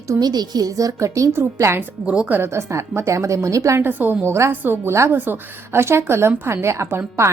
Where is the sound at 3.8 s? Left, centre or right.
Right.